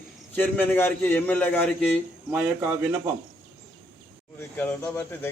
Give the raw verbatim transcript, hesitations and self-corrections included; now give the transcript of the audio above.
Chairman గారికి, MLA గారికి మా యొక్క విన్నపం. ఇక్కడ ఉండబట్టి.